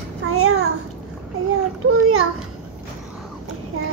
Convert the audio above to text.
Ayo, ayo, tuya.